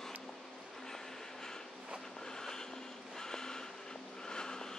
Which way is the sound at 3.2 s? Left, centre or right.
Centre.